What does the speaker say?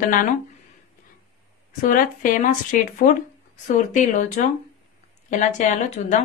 Surat famous street food Surti locho ఎలా చేయాలో చూద్దాం.